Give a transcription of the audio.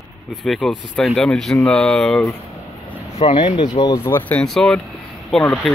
This vehicle has sustained damage in the front end as well as the left hand side. Bonnet appears